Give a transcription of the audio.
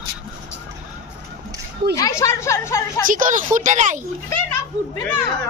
এই সর সর সর সর। চিকন ফুটে নাই। ফুটবে না, ফুটবে না।